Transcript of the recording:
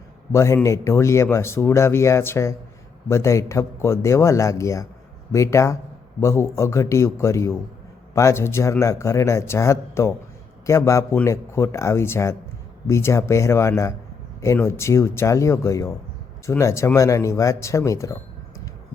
બહેનને ઢોલિયામાં સુવડાવ્યા છે. બધાય ઠપકો દેવા લાગ્યા, બેટા, બહુ અઘટિયું કર્યું. 5000ના ઘરેણાં જાત તો ક્યાં બાપુને ખોટ આવી જાત, બીજા પહેરવાના. એનો જીવ ચાલ્યો ગયો. જૂના જમાનાની વાત છે મિત્રો.